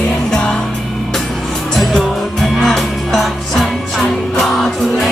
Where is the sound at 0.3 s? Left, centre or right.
Centre.